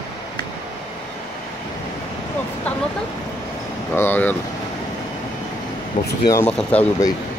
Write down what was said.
مبسوط على المطر؟ آه يلا، مبسوطين على المطر بتاع دبي.